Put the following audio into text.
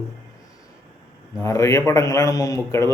നിറയെ പടങ്ങളാണ് മമ്മൂക്കയുടെ.